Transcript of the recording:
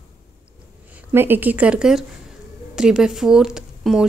मैं एक एक कर कर 3/4 मोल्ड।